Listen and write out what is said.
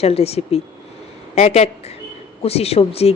Recipe. এক এক কুচি সবজি।